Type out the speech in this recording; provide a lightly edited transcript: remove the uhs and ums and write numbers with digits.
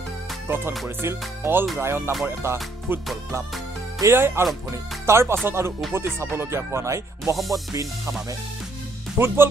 গঠন কৰিছিল অল ৰায়ন নামৰ এটা ফুটবল ক্লাব। এয়াই আৰম্ভণি। তাৰ পাছত আৰু উভতি চাবলগীয়া হোৱা নাই মহম্মদ বিন হামামে। ফুটবল।